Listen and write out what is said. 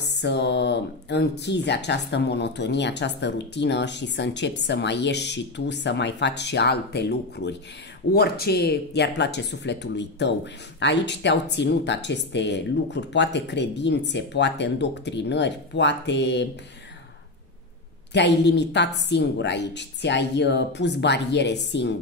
Să închizi această monotonie, această rutină și să începi să mai ieși și tu, să mai faci și alte lucruri. Orice i-ar place sufletului tău. Aici te-au ținut aceste lucruri, poate credințe, poate îndoctrinări, poate te-ai limitat singur aici, ți-ai pus bariere singur.